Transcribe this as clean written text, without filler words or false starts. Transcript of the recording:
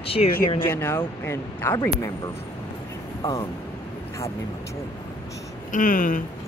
You, you know, and I remember hiding in my toy box.